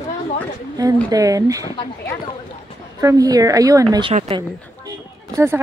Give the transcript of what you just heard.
And then, from here, ayun, may shuttle. Sasakay.